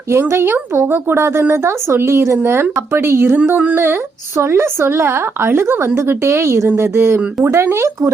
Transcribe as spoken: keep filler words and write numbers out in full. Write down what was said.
எங்கேயும் போக கூடாதுன்னு தான் சொல்லி இருந்தேன். அப்படி இருந்தோம்னு சொல்ல சொல்ல அழுக வந்துகிட்டே இருந்தது. உடனே.